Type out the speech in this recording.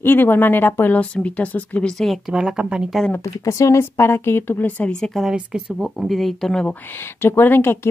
Y de igual manera, pues los invito a suscribirse y activar la campanita de notificaciones para que YouTube les avise cada vez que subo un videito nuevo. Recuerden que aquí